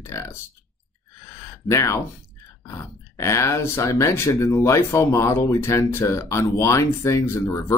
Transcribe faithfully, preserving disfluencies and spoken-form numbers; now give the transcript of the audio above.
Test. Now, uh, as I mentioned in the LIFO model, we tend to unwind things in the reverse.